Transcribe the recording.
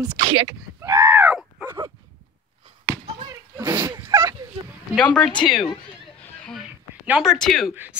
Kick. No! Number two. Number two.